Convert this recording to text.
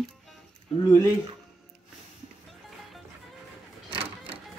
Le lait.